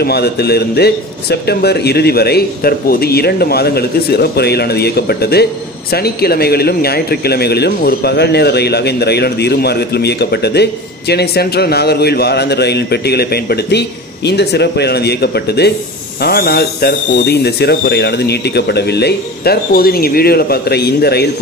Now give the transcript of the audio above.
மாதத்திலிருந்து செப்டம்பர் இறுதி வரை தற்போது 2 மாதங்களுக்கு சிறப்பு ரயிலானது இயக்கப்பட்டது. சனிக்கிழமைகளிலும் ஞாயிற்றுக்கிழமைகளிலும் ஒரு பகல் நேர ரயிலாக இந்த ரயிலானது இரு மார்க்கத்திலும் இயக்கப்பட்டது. சென்னை சென்ட்ரல் நாகர்கோவில் வாராந்திர ரயிலின் பெட்டிகளை பயன்படுத்தி இந்த சிறப்பு ரயிலானது இயக்கப்பட்டது. ஆனால் தற்போது இந்த சிறப்பு ரயிலானது நீட்டிக்கப்படவில்லை. தற்போது நீங்கள் வீடியோவில் பார்க்குற இந்த ரயில்